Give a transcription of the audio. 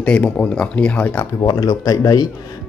ទេបងប្អូនទាំងអស់គ្នាហើយអភិវឌ្ឍនៅលើផ្ទៃដី។